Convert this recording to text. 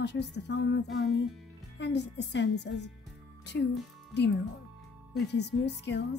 Slaughters the Falmuth army and ascends as to Demon Lord. With his new skills,